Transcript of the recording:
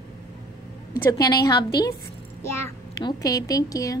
So can I have this? Yeah. Okay, thank you.